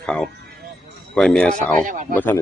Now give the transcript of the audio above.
ขาว ควายแม่สาว บ่ทัน